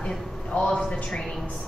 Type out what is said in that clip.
All of the trainings.